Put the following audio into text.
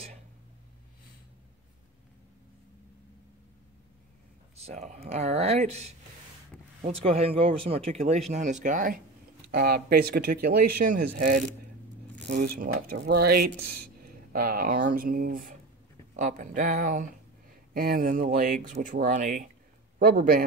So, alright. Let's go ahead and go over some articulation on this guy. Basic articulation, his head moves from left to right, arms move up and down, and then the legs, which were on a rubber band.